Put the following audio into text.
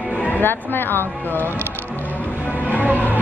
That's my uncle.